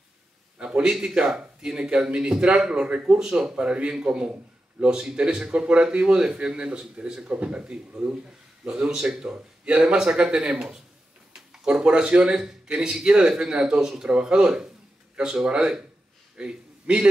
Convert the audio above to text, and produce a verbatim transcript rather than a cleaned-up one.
La política tiene que administrar los recursos para el bien común. Los intereses corporativos defienden los intereses corporativos, los de un, los de un sector. Y además acá tenemos corporaciones que ni siquiera defienden a todos sus trabajadores. El caso de Baradel. Miles